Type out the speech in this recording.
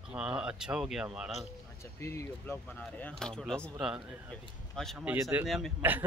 हाँ, अच्छा हो गया हमारा। अच्छा, फिर ये ब्लॉग बना रहे हैं? हाँ, ब्लॉग बना रहे हैं अभी। आज हमारे साथ नया मेहमान।